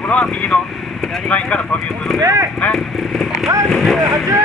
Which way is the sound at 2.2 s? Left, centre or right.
Right.